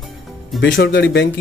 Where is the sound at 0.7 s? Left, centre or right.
Left.